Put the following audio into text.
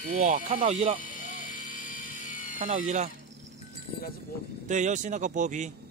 哇，看到鱼了，看到鱼了，应该是剥皮。对，又是那个剥皮。